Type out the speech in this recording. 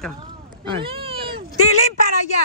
Tilín para allá.